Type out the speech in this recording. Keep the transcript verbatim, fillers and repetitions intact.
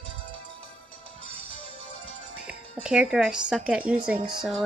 A character I suck at using, so.